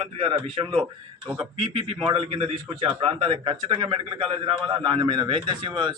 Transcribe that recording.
గారు ఆ విషయంలో ఒక పీపీపీ మోడల్ కింద తీసుకొచ్చి ఆ ప్రాంతాలకు ఖచ్చితంగా మెడికల్ కాలేజ్ రావాలా, నాణ్యమైన వైద్య సేవ.